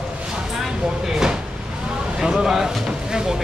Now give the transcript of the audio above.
好，拜拜。